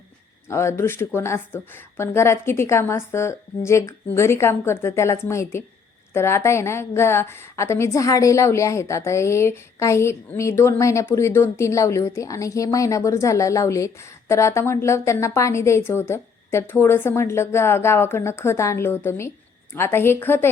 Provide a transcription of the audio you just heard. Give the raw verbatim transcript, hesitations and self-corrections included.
दृष्टिकोन असतो. पण घरात किती काम असतं, जे घरी काम करतं त्यालाच माहिती. तर आता आहे ना ग आता मी झाडे लावले आहेत. आता हे काही मी दोन महिन्यापूर्वी दोन तीन लावले होते आणि हे महिनाभर झालं लावले आहेत. तर आता म्हटलं त्यांना पाणी द्यायचं होतं, तर थोडंसं म्हटलं गा गावाकडनं खत आणलं होतं मी. आता हे खत आहे.